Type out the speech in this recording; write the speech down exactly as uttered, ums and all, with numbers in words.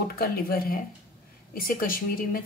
गोट का लिवर है, इसे कश्मीरी में।